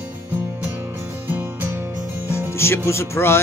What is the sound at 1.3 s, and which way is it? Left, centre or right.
Music, right.